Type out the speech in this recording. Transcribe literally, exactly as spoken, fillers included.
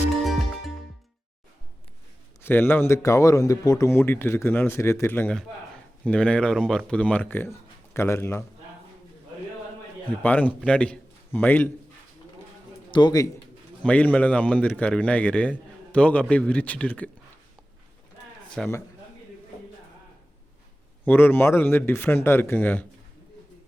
So எல்லாம் வந்து cover வந்து போட்டு மூடிட்டு இருக்கிறதுனால சரியாக தெரியலங்க. இந்த விநாயகர் ரொம்ப அற்புதமாக இருக்குது கலர்லாம். இது பாருங்கள், பின்னாடி மயில் தோகை, மயில் மேலே தான் அமர்ந்திருக்கார் விநாயகர். தோகை அப்படியே விரிச்சிட்டு இருக்கு. செம. ஒரு ஒரு மாடல் வந்து டிஃப்ரெண்ட்டாக இருக்குங்க.